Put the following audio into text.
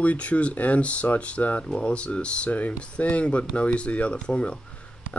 We choose n such that, well, this is the same thing, but now we use the other formula.